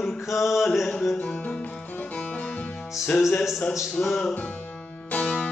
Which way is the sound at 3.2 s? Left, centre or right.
Centre.